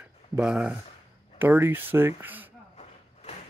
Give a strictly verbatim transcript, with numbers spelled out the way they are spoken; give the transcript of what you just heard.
by thirty-six.